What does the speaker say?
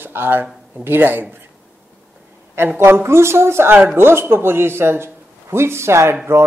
Are derived. And conclusions are those propositions which are drawn.